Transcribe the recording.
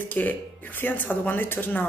Perché il fidanzato quando è tornato.